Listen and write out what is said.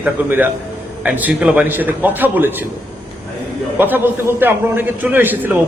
নেতাকর্মীরা আইন শৃঙ্খলা বাহিনীর সাথে কথা বলেছিল। কথা বলতে বলতে আমরা অনেকে চলে এসেছিলাম।